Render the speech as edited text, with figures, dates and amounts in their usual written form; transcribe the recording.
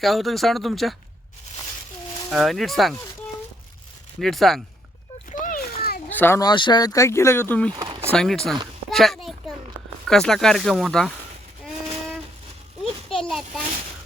काय होतं सांग तुमच्या? नीट सांग, नीट सांग. सानू, आज शाळेत काय केलं का तुम्ही? सांग, नीट सांग. कसला कार्यक्रम होता? विठ्ठलाचा.